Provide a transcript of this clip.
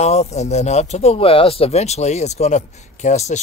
And then up to the west. Eventually, it's going to cast a